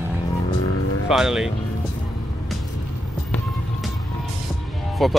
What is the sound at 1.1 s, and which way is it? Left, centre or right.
Speech, centre.